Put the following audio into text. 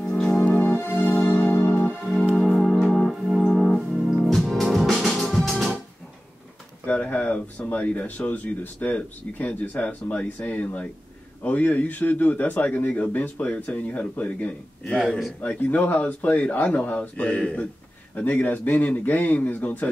Gotta have somebody that shows you the steps. You can't just have somebody saying like, oh yeah, you should do it. That's like a nigga, a bench player telling you how to play the game. Yeah. Like, you know how it's played. I know how it's played. But a nigga that's been in the game is gonna tell